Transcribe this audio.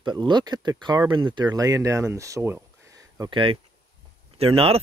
But look at the carbon that they're laying down in the soil, okay? They're not a